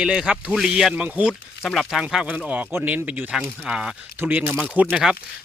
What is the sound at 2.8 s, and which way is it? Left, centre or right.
Speech, right.